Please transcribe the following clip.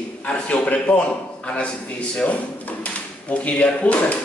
Αρχαιοπρεπών αναζητήσεων που κυριαρχούσαν.